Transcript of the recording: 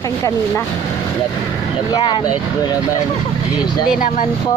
Akin kanina. Napakabait mo naman, Lisa. Hindi naman po.